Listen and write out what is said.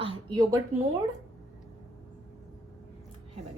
Yogurt mode. हे बघा.